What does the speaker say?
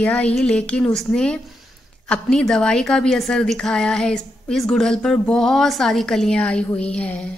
ही, लेकिन उसने अपनी दवाई का भी असर दिखाया है। इस गुड़हल पर बहुत सारी कलियां आई हुई हैं।